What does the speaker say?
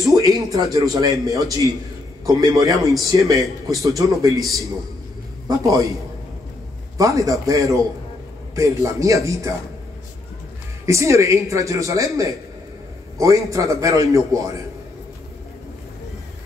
Gesù entra a Gerusalemme, oggi commemoriamo insieme questo giorno bellissimo, ma poi vale davvero per la mia vita? Il Signore entra a Gerusalemme o entra davvero nel mio cuore?